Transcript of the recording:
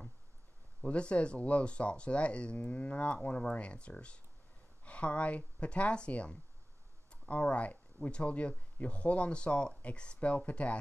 Well, this says low salt, so that is not one of our answers. High potassium. All right, we told you, you hold on the salt, expel potassium.